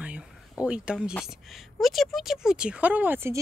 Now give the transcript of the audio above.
Ой, там есть. Пути-пути-пути, хоровац, иди.